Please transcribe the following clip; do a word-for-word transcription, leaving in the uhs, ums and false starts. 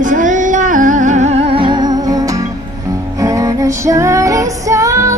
Love and a shining star.